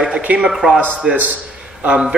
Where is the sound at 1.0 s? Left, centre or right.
Centre.